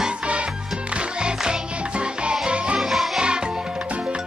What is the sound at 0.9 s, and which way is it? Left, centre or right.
Music, right.